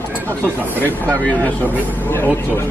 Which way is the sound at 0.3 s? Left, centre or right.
Left.